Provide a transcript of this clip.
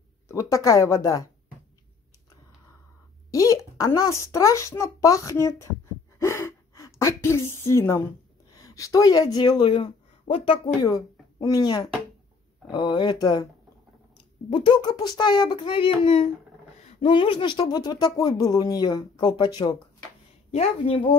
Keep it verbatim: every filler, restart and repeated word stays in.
Вот такая вода. И она страшно пахнет апельсином. Что я делаю? Вот такую у меня э, это бутылка пустая обыкновенная. Но нужно, чтобы вот, вот такой был у нее колпачок. Я в него